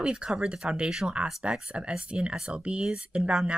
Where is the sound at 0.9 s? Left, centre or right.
Centre.